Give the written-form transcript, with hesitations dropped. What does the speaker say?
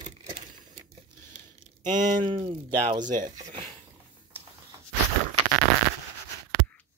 And that was it.